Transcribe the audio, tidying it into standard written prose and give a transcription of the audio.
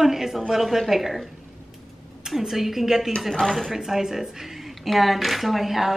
One is a little bit bigger. And so you can get these in all different sizes. And so I have